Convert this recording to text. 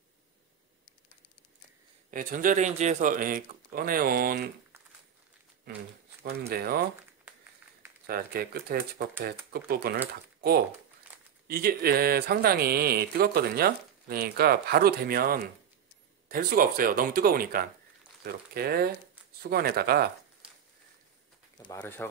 예, 전자레인지에서 꺼내온 수건인데요. 자, 이렇게 끝에 지퍼백 끝부분을 닫고, 이게 상당히 뜨겁거든요. 그러니까 바로 대면 될 수가 없어요. 너무 뜨거우니까. 이렇게 수건에다가 말으셔.